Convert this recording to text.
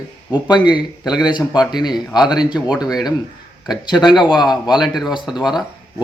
ఉప్పొంగి తెలుగుదేశం పార్టీని ఆదరించి ఓటు వేయడం ఖచ్చితంగా వాలంటీర్ వ్యవస్థ ద్వారా.